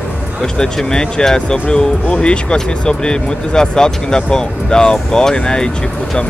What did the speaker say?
Constantemente é sobre o risco, assim, sobre muitos assaltos que ainda ocorrem, né? E tipo também.